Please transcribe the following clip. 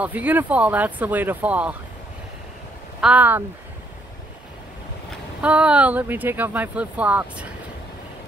If you're gonna fall, that's the way to fall. Oh, let me take off my flip-flops.